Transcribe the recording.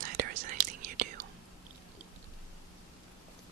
Neither is anything you do.